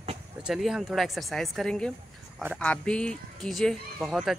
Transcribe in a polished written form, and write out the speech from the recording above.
तो चलिए हम थोड़ा एक्सरसाइज करेंगे और आप भी कीजिए, बहुत।